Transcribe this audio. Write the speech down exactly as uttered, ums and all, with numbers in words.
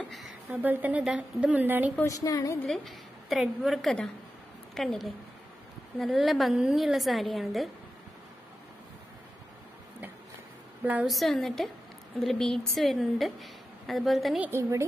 അതുപോലെ തന്നെ ഇതാ ഇത് മുന്താണി പോർഷനാണ്. ഇതിൽ ത്രെഡ് വർക്ക് അതാ കണ്ടില്ലേ, നല്ല ഭംഗിയുള്ള സാരിയാണിത്. ബ്ലൗസ് വന്നിട്ട് ഇതിൽ ബീഡ്സ് വരുന്നുണ്ട്. അതുപോലെ തന്നെ ഇവിടെ.